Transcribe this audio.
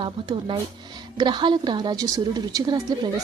రాబోతూ ఉన్నాయి. గ్రహాలకు రారాజు సూర్యుడు వృశ్చిక రాశిలో.